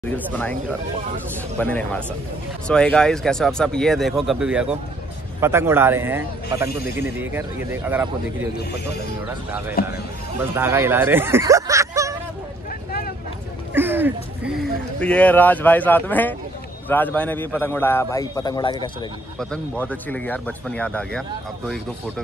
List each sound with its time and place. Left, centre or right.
0.1 s speech: centre
1.6 s speech: centre
9.8 s speech: left
10.4 s speech: centre
13.7 s a man's voice: centre
19.5 s speech: centre